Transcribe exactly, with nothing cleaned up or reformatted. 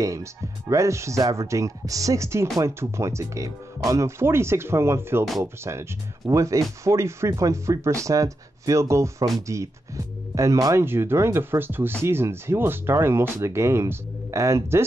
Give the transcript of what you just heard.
Games, Reddish is averaging sixteen point two points a game on a forty-six point one field goal percentage with a forty-three point three percent field goal from deep. And mind you, during the first two seasons, he was starting most of the games, and this